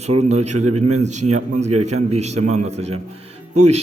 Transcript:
Sorunları çözebilmeniz için yapmanız gereken bir işlemi anlatacağım. Bu